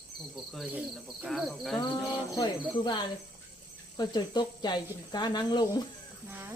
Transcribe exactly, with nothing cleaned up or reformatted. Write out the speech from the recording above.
ผู้บ่เคยเห็นแล้วบ่กล้าเข้าใกล้ ก็ พี่น้อง ค่อยคือว่าเนี่ย ค่อยจนตกใจจนกล้านั่งลง นะ